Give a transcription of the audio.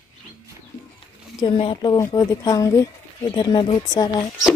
जो मैं आप लोगों को दिखाऊंगी। इधर में बहुत सारा है।